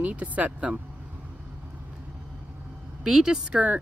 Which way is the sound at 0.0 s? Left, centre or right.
Right.